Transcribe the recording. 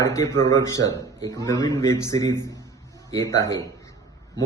RK production एक नवीन web series येत आहे.